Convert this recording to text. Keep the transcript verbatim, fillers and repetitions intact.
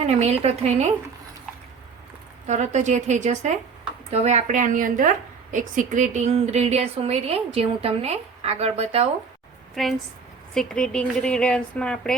અને મેલ્ટ થઈને તરત જ એ થઈ જશે. તો હવે આપણે આની અંદર એક સિક્રેટ ઇન્ગ્રીડિયન્ટ્સ ઉમેરીએ, જે હું તમને આગળ બતાવું. ફ્રેન્ડ્સ, સિક્રેટ ઇન્ગ્રીડિયન્ટ્સમાં આપણે